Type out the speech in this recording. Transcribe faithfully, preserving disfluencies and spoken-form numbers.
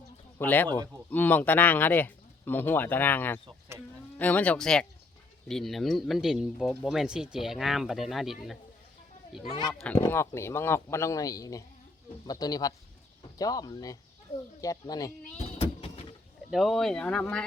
พูดแล้วผมมองตะนางฮะเด้มองหัวตะนางฮะ เออมันสกแสก ดินนะมันมันดินบ่บ่แม่นซี่แจงามปานใดนะดินนะ ดินมางอกหันมางอกนี่มางอกมาลงนี่อีกนี่ บัดตัวนี้พัด จ้อมนี่ แจ๊ดมานี่ โดยเอาน้ำมาให้